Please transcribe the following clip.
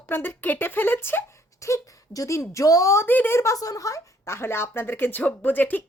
আপনাদের কেটে ফেলেছে। ঠিক যদি যদি নির্বাচন হয় তাহলে আপনাদেরকে ঝোপ বুঝে ঠিক।